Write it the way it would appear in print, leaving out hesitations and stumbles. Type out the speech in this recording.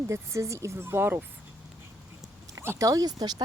Decyzji i wyborów. I to jest też